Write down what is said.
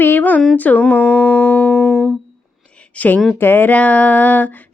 ఉంచుము. శంకరా.